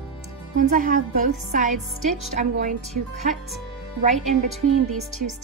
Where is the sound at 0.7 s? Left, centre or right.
Centre.